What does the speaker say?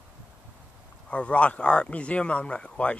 Or Rock Art Museum, I'm not quite